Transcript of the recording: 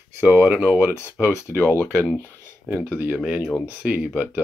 So I don't know what it's supposed to do. I'll look into the manual and see, but